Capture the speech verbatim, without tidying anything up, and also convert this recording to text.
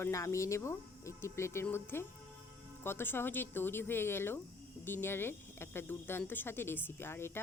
নামিয়ে নেব একটি প্লেটের মধ্যে। কত সহজেই তৈরি হয়ে গেল ডিনারের একটা দুর্দান্ত স্বাদের রেসিপি। আর এটা।